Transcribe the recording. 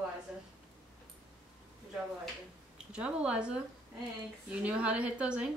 Eliza. Good job, Eliza. Good job, Eliza. Thanks. You knew how to hit those angles.